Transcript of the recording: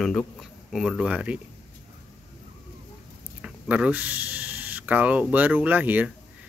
Nunduk umur 2 hari. Terus kalau baru lahir.